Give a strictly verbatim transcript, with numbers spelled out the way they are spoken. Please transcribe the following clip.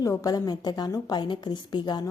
లోపల మెత్తగాను పైన క్రిస్పీగాను.